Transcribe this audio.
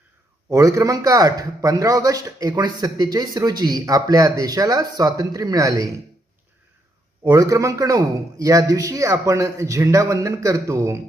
ओळ क्रमांक 8, 15 ऑगस्ट 1947 रोजी आपल्या देशाला स्वातंत्र्य मिळाले. ओळ क्रमांक 9, या दिवशी आपण झेंडावंदन करतो.